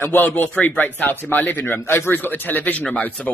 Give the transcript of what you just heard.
And World War III breaks out in my living room over who's got the television remote of all